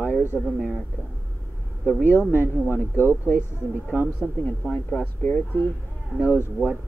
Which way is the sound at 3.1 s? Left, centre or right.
Right.